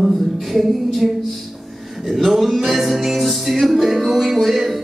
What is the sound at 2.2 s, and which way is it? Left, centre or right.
Music, centre.